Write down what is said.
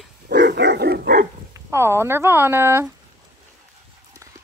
Oh, Nirvana.